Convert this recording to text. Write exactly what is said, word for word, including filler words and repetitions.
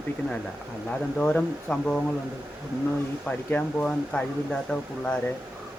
പ്പിക്കുന്നതല്ല. അല്ലാതെ എന്തോരം സംഭവങ്ങളുണ്ട്. ഒന്ന് ഈ പഠിക്കാൻ പോകാൻ കഴിവില്ലാത്ത പിള്ളേരെ.